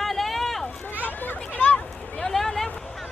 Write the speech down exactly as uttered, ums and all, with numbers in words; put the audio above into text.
เร็ว เร็วเร็วเร็ว.